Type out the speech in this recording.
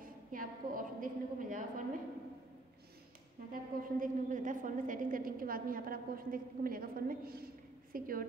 ये आपको ऑप्शन देखने को मिल जाएगा फ़ोन में। यहाँ से आपको ऑप्शन देखने को मिलता है फ़ोन में सेटिंग। सेटिंग के बाद में यहाँ पर आपको ऑप्शन देखने को मिलेगा फ़ोन में सिक्योरिटी।